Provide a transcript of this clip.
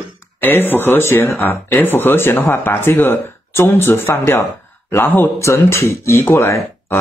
F 和弦啊，F 和弦的话，把这个中指放掉，然后整体移过来。